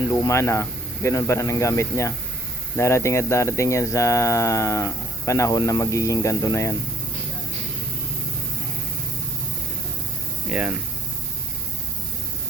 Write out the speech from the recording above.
Luma na, ganun pa rin ang gamit niya. Darating at darating yan sa panahon na magiging ganito na yan. Yan.